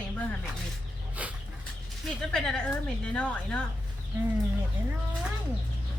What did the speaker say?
เบิ่งหาแม่มิด มิดมันเป็นอะไรเออมิดน้อยๆเนาะ เม็ดน้อย